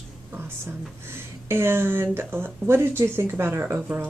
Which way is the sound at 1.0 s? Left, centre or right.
Right.